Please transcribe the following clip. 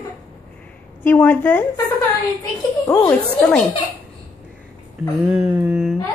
Do you want this? Oh, it's spilling.